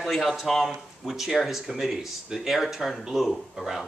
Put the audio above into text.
How Tom would chair his committees. The air turned blue around.